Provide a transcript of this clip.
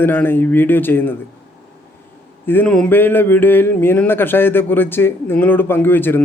ഈ വീഡിയോ ചെയ്യുന്നത്. ഇതിനു മുമ്പേയുള്ള വീഡിയോയിൽ മീനെണ്ണ കഷായത്തെക്കുറിച്ച് നിങ്ങളോട് പങ്കുവച്ചിരുന്നു.